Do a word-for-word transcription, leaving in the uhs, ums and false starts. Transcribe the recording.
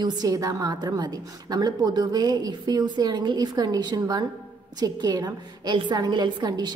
Use ചെയ്താൽ മാത്രം മതി. നമ്മൾ പൊതുവേ if use ചെയ്യണമെങ്കിൽ if condition one check ചെയ്യണം, എൽസ് ആണെങ്കിൽ എൽസ് കണ്ടീഷൻ.